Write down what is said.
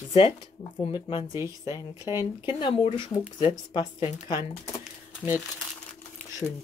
Set, womit man sich seinen kleinen Kindermodeschmuck selbst basteln kann mit schönen